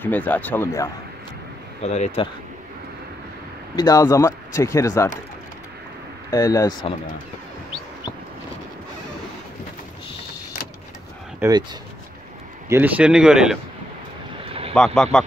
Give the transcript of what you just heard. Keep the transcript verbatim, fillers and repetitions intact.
Kümesi açalım ya. Bu kadar yeter. Bir daha zaman çekeriz artık. Helal sana be. Evet. Gelişlerini görelim. Bak bak bak.